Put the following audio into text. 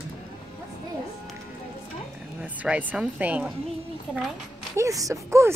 What's this? Let's write something. Me, can I? Yes, of course.